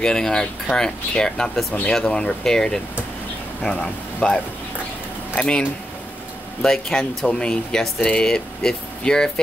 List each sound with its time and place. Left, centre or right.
0.0 s speech: centre
4.2 s speech: centre
6.6 s speech: centre
7.2 s speech: centre
8.3 s speech: centre